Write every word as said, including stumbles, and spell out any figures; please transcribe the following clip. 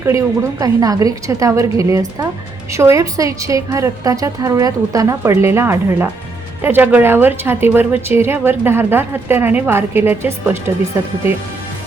कडी उघडून काही नागरिक छतावर गेले असता शोएब सईद शेख हा रक्ताच्या थारोळ्यात उताना पडलेला आढळला. त्याच्या गळ्यावर, छातीवर व चेहऱ्यावर धारदार हत्याराने वार केल्याचे स्पष्ट दिसत होते.